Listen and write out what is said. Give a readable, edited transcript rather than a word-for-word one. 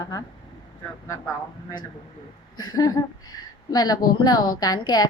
คะ ชอบนักเบาไม่ระบมดี ไม่ระบมแล้วการแก้